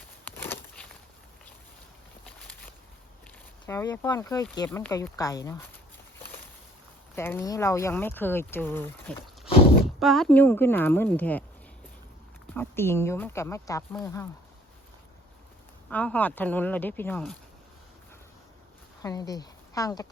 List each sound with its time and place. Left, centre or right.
0.3 s a sound: centre
2.2 s a sound: centre
3.7 s speech: centre
7.2 s speech: centre
9.5 s a sound: left
10.0 s speech: centre
12.5 s speech: centre
15.9 s speech: centre
19.0 s speech: centre